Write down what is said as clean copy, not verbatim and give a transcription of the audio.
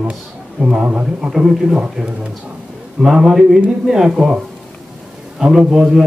यो महामारी अटोमेटिकली हटेर जान्छ। महामारी उहिले पनि आएको हो। हाम्रो बजुवा।